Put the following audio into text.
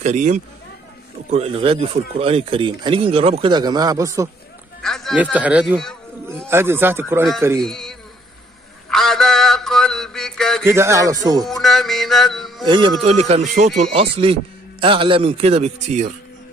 الكريم، الراديو في القرآن الكريم. هنيجي نجربه كده يا جماعة. بصوا، نفتح الراديو، ادي إذاعة القرآن الكريم على قلبك كده أعلى صوت. هي بتقول لي كان صوته الأصلي أعلى من كده بكتير.